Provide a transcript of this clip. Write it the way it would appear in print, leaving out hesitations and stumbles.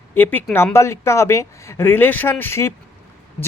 Epic number লিখতে হবে, relationship.